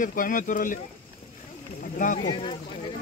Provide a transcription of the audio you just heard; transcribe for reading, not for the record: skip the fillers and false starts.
ಕೊಯಮತ್ತೂರಲ್ಲಿ 14.